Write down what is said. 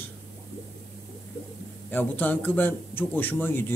Ya bu tankı ben çok hoşuma gidiyor.